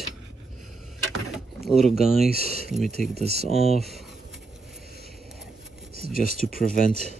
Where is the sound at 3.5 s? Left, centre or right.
Centre.